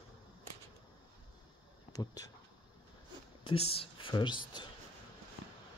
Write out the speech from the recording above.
Put this first.